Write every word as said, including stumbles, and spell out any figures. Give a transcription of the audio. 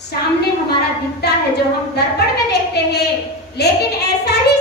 सामने हमारा दिखता है जो हम दर्पण में देखते हैं, लेकिन ऐसा ही।